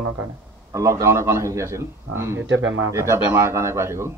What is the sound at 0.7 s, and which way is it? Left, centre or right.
A man's voice, right.